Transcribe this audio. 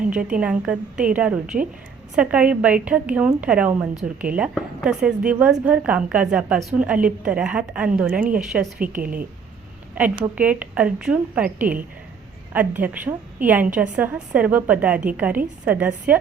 म्हणजे दिनांक 13 रोजी सकाळी बैठक घेऊन ठराव मंजूर केला. तसेच दिवसभर कामकाजापासून अलिप्त राहत आंदोलन यशस्वी केले. ॲडव्होकेट अर्जुन पाटील अध्यक्ष यांच्यासह सर्व पदाधिकारी, सदस्य.